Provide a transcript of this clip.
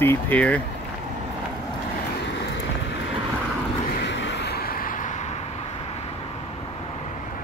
Deep here.